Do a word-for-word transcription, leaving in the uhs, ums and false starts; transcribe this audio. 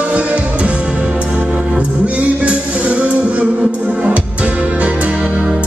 Things we've been through.